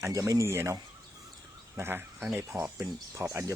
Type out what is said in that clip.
อัญมณีเนาะ นะคะ ข้างในผอบเป็นผอบอัญ